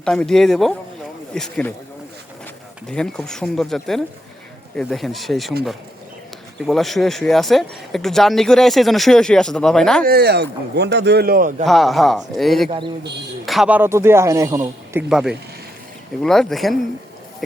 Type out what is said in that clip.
আমি দিয়ে দেবো স্ক্রিনে। দেখেন খুব সুন্দর জাতের, এই দেখেন সেই সুন্দর। এগুলা শুয়ে শুয়ে আছে, একটু জার্নি করে এসে এই জন্য শুয়ে শুয়ে আছে দাদা ভাই না? ঘন্টা দুই হলো। হ্যাঁ হ্যাঁ, এই যে খাবারও তো দেওয়া হয় না এখনো ঠিকভাবে। এগুলা দেখেন।